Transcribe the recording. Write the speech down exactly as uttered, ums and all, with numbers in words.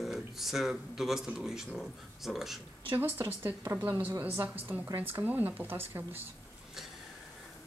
Це довести до логічного завершення. Чи гостро стоїть проблема з захистом української мови на Полтавській області?